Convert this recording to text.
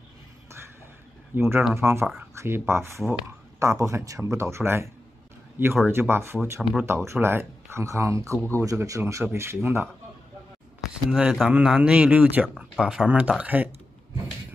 用这种方法可以把氟大部分全部导出来，一会儿就把氟全部导出来，看看够不够这个制冷设备使用的。现在咱们拿内六角把阀门打开。